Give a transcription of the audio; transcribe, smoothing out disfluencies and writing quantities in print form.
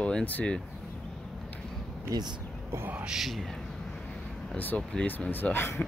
Into these, oh shit, I saw policemen, so.